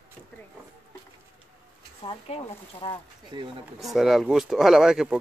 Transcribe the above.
Tres. ¿Sal qué? Una cucharada. Sí, una cucharada. Sal al gusto. Hola, vaya que poquito.